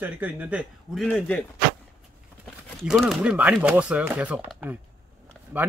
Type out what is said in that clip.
짜리가 있는데, 우리는 이제 이거는 우리 많이 먹었어요. 계속. 예. 많이.